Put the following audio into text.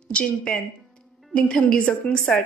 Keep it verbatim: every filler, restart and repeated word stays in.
ꯖꯤꯟ ꯄꯦꯟ, ꯅꯤꯡꯊꯝꯒꯤ ꯖꯣꯒꯤꯡ ꯁꯔꯠ꯫